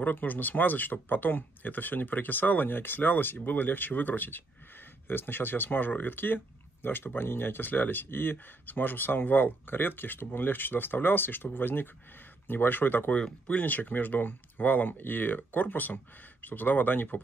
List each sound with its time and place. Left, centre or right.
0.0 s speech: left
13.1 s speech: left
13.7 s speech: left